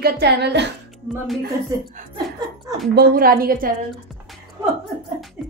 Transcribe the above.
का channel, mummy का बहू रानी का चैनल।